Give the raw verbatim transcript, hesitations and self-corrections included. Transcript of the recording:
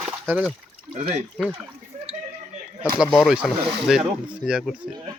ছেড়ে দেন। হুম, কাতলা বড় হইছে না, ইয়া করছি।